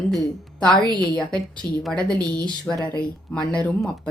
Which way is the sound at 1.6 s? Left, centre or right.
Left.